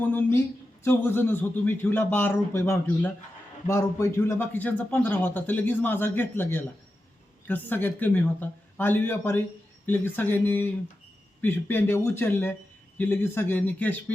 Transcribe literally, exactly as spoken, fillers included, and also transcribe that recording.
म्हणून मी चौघजणच होतो. मी ठेवला बारा रुपये भाव ठेवला, बारा रुपये ठेवला. बाकीच्यांचा पंधरा होता, तर लगेच माझा घेतला गेला, कसं सगळ्यात कमी होता. आली व्यापारी की लगेच सगळ्यांनी पिश पेंड्या उचलल्या की लगेच सगळ्यांनी कॅश.